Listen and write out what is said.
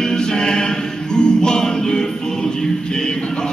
And wonderful you came.